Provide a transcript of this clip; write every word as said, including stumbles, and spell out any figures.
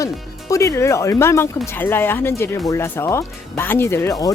뿌리를 얼마만큼 잘라야 하는지를 몰라서 많이들